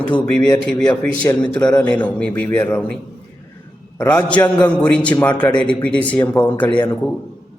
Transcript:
To BVR TV official. మిత్రులారా, నేను మీ BVR రావుని. రాజ్యాంగం గురించి మాట్లాడే డిప్యూటీ సీఎం పవన్ కళ్యాణ్కు